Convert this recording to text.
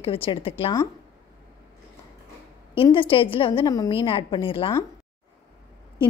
வச்சு எடுத்துக்கலாம். இந்த ஸ்டேஜில் வந்து நம்ம மீன் ஆட் பண்ணிடலாம்.